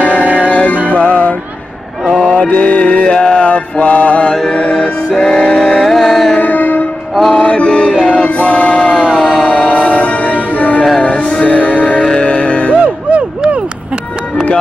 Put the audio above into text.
Danmark, og det er fra jer selv, og det er fra jer selv.